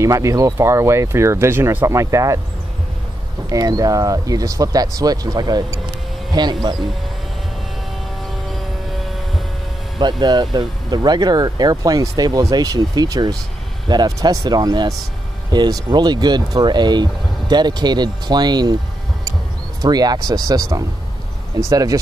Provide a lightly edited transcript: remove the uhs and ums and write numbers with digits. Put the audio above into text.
You might be a little far away for your vision or something like that, and you just flip that switch. It's like a panic button. But the regular airplane stabilization features that I've tested on this is really good for a dedicated plane 3-axis system. Instead of just